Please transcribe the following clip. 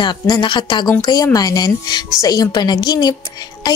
Na nakatagong kayamanan sa iyong panaginip ay